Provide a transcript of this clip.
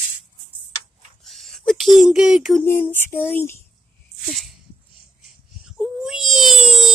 A kangaroo going down the sky. Whee!